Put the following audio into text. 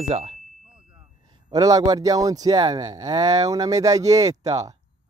Ora la guardiamo insieme, è una medaglietta.